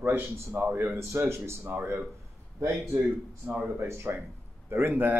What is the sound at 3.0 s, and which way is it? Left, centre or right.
Speech, right.